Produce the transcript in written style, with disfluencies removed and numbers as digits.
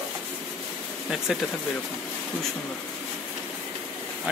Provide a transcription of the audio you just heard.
Back সাইডটা থাকবে এরকম, খুবই সুন্দর।